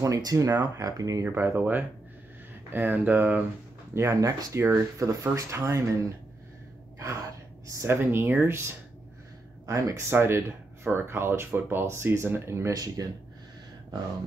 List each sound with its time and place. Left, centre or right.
0.0 s speech: right
1.2 s speech: right
1.6 s speech: right
4.1 s speech: right
7.0 s gasp: right
7.9 s speech: right
9.7 s speech: right
10.0 s speech: right
12.7 s speech: right